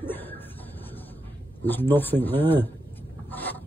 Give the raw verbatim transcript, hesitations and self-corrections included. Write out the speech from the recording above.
There's nothing there.